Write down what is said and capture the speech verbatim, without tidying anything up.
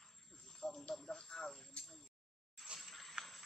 Không đậm đau.